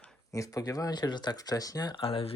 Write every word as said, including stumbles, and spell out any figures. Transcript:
Nie spodziewałem się, że tak wcześnie, ale.